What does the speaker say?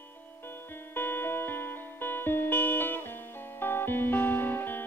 (no speech)